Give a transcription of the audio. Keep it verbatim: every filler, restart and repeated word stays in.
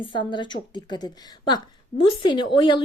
İnsanlara çok dikkat et. Bak bu seni oyalıyor.